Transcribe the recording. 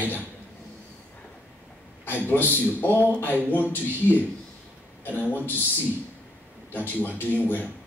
I bless you. All I want to hear and I want to see that you are doing well.